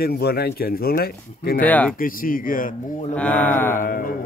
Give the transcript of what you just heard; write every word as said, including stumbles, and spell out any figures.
Trên vườn anh chuyển xuống đấy. Cái này à? Như cây si kia. À.